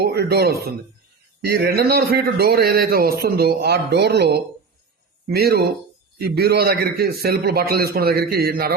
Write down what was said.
Door వస్తుంది. ఈ 2.5 feet door ఏదైతే వస్తుందో ఆ డోర్లో మీరు ఈ బీరువా దగ్గరికి, సెల్ఫ్లు బట్టలు తీసుకున్న దగ్గరికి.